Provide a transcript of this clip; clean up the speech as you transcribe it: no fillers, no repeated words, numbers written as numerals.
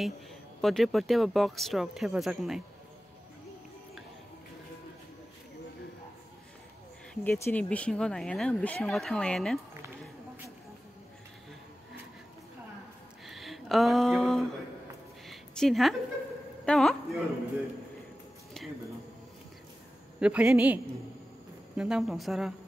Podre pod teibo box rok thepajaknai. Hingke chini bisingo naiyano, bisingo thanglaiyano. Oh, chini ha? Tamo? Rwphainani? Nwng tamo tong sara?